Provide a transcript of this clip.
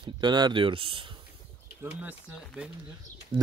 Döner diyoruz. Dönmezse benimdir.